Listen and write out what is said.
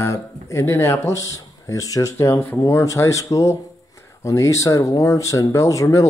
Indianapolis. It's just down from Lawrence High School on the east side of Lawrence and Belzer Middle